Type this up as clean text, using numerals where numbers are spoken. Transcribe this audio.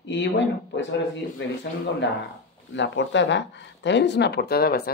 Y bueno, pues ahora sí, revisando la portada, también es una portada bastante